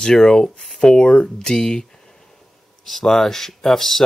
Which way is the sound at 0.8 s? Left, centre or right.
Centre.